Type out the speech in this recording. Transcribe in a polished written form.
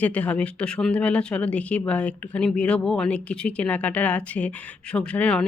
যেতে হবে। তো সন্ধেবেলা চলো দেখি বা একটুখানি বেরোবো, অনেক কিছুই কেনাকাটার আছে সংসারের অনেক।